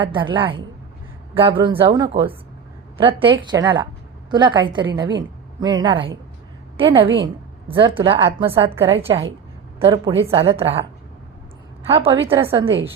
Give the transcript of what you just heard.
धरला आहे. घाबरून जाऊ नकोस. प्रत्येक क्षणाला तुला काहीतरी नवीन मिळणार आहे. ते नवीन जर तुला आत्मसात करायचे आहे तर पुढे चालत राहा. हा पवित्र संदेश.